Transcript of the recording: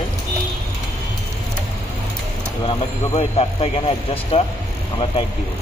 এবার আমরা কী করবো, এই তারটা এখানে অ্যাডজাস্টটা আমরা টাইট দিব।